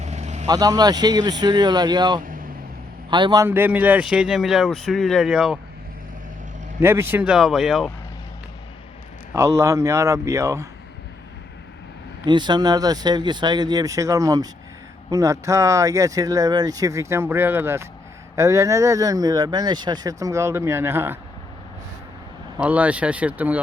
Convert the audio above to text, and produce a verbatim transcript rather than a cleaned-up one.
Adamlar şey gibi sürüyorlar ya. Hayvan demiler, şey demiler, sürüyorlar ya. Ne biçim dava ya. Allah'ım ya Rabbi ya. İnsanlarda sevgi, saygı diye bir şey kalmamış. Bunlar ta getirirler beni çiftlikten buraya kadar. Evlerine de dönmüyorlar. Ben de şaşırttım kaldım yani ha. Vallahi şaşırttım kaldım.